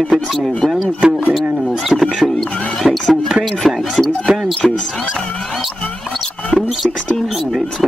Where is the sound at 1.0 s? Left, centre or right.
Right.